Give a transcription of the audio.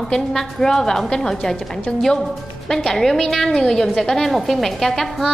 Ống kính macro và ống kính hỗ trợ chụp ảnh chân dung. Bên cạnh Realme 5 thì người dùng sẽ có thêm một phiên bản cao cấp hơn.